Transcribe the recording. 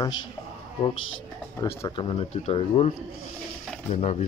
Matchbox, esta camionetita de golf de Navidad.